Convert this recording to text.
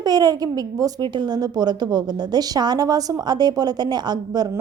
പേരായിരിക്കും big boss വീട്ടിൽ നിന്ന് പുറത്തു പോകുന്നത്. ഷാനവാസും അതേപോലെ തന്നെ അക്ബറിനും.